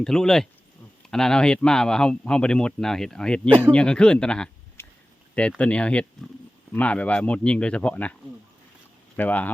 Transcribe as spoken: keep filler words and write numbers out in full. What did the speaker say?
ทะลุเลย อันนั้นเฮาเฮ็ดมาว่าเฮาเฮาบ่ได้หมดนะเฮ็ดเอาเฮ็ดเยียงเยียงกลางคืนตะนะฮะ แต่ตัวนี้เฮาเฮ็ด มาแบบว่าหมดยิงโดยเฉพาะนะ แบบว่า